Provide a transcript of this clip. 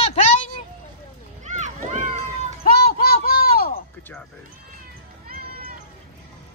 Peyton! Pull, pull, pull! Good job, baby.